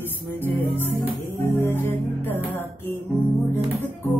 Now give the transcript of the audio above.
इसमें जैसे अजंता की मूरत को।